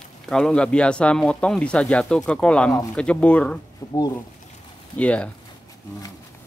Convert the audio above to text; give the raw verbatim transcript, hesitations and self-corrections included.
Kalau nggak biasa motong bisa jatuh ke kolam, Kolam. Kecebur. Kebur. Iya. Hmm.